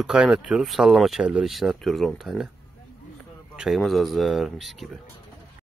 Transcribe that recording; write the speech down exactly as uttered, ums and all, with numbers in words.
Kaynatıyoruz. Sallama çayları içine atıyoruz on tane. Çayımız hazır, mis gibi.